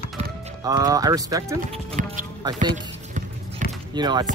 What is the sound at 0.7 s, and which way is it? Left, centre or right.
Speech, centre.